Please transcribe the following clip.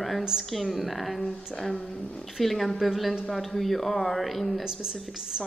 Own skin and feeling ambivalent about who you are in a specific society.